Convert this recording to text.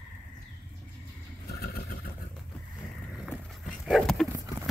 (no speech)